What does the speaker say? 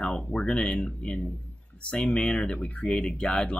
Now we're going to, in the same manner that we created guidelines.